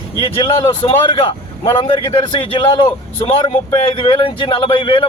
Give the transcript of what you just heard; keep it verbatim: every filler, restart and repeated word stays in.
ఈ జిల్లాలో సుమారుగా మనందరికీ తెలుసు, ఈ జిల్లాలో సుమారు ముప్పై ఐదు వేల నుంచి నలభై వేల.